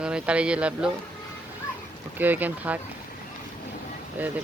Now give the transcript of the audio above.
তার এই যে লাগলো, ওকে ওইখান থাক।